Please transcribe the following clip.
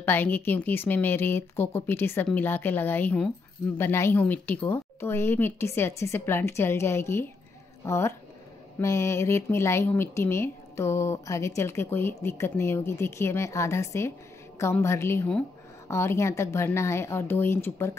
पाएंगे, क्योंकि इसमें मैं रेत, कोकोपीट सब मिला के लगाई हूँ, बनाई हूँ मिट्टी को। तो ये मिट्टी से अच्छे से प्लांट चल जाएगी। और मैं रेत मिलाई हूँ मिट्टी में, तो आगे चल के कोई दिक्कत नहीं होगी। देखिए मैं आधा से कम भर ली हूँ और यहाँ तक भरना है और 2 इंच ऊपर।